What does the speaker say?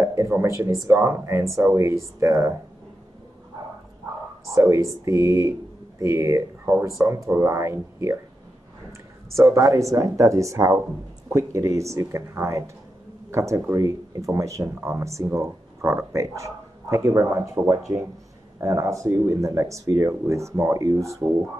Information is gone, and so is the horizontal line here. So that is right. That is how quick it is you can hide category information on a single product page. Thank you very much for watching, and I'll see you in the next video with more useful.